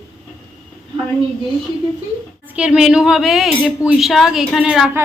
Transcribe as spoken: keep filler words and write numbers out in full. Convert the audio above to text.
আমি নিজেই শিখেছি। আজকের মেনু হবে এই যে পুঁই শাক এখানে রাখা।